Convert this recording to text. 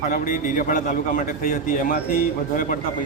ફાળવણી ડેડિયાપાડા તાલુકા માટે થઈ હતી, એમાંથી વધારે પડતા પૈસા.